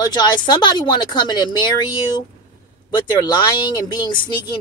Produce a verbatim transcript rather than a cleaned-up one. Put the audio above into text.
Somebody want to come in and marry you, but they're lying and being sneaky.